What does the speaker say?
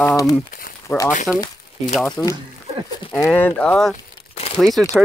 We're awesome. He's awesome. And please return.